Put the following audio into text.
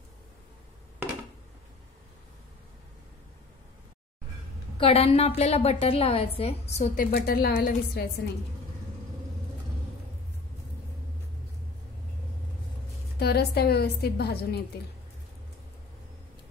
कडांना आपल्याला बटर लावायचंय, सो ते बटर लावायला विसरायचं नाही, तरच त्या व्यवस्थित भाजून येतील.